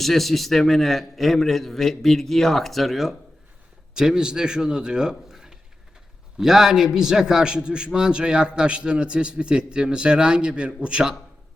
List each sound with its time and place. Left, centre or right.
0.0 s a man's voice: centre
3.9 s a man's voice: centre